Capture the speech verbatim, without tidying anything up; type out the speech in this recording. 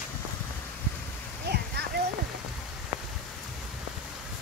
They are not really moving.